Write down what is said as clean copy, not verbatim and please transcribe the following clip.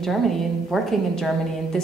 Germany and working in Germany in this.